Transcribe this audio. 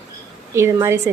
இது மாதிரி.